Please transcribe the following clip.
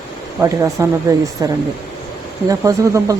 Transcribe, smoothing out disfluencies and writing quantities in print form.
వాటి రసాన్ని ఉపయోగిస్తారండి. ఇంకా పసుపు దుంపలు.